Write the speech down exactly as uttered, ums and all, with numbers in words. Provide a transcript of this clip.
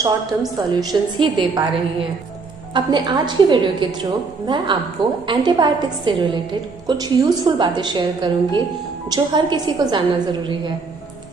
Short term solutions ही दे पा रही हैं। अपने आज की वीडियो के थ्रू मैं आपको एंटीबायोटिक्स से रिलेटेड कुछ यूजफुल बातें शेयर करूंगी जो हर किसी को जानना ज़रूरी है।